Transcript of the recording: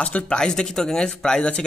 আসলে প্রাইস দেখি তো গাইস, প্রাইস আছে।